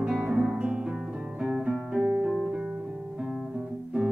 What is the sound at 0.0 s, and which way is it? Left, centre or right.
Music, centre.